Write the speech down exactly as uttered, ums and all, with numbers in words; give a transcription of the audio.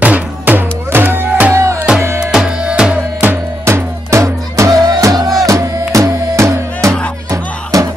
(no speech)